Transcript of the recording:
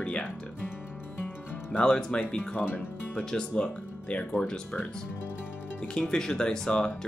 Pretty active. Mallards might be common, but just look, they are gorgeous birds. The kingfisher that I saw